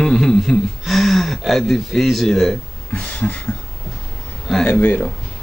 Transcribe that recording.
È difficile. È vero.